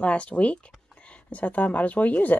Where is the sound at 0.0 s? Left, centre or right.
Centre.